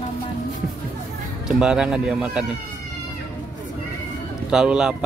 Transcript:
Sembarangan dia makan nih. Terlalu lapar.